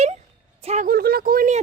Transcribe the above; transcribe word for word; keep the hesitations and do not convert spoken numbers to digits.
ছাগলগুলো কই নিয়ে?